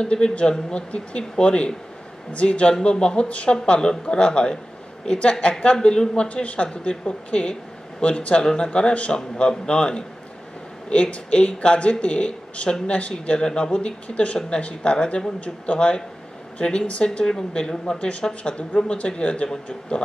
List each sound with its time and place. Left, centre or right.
0.0 s speech: left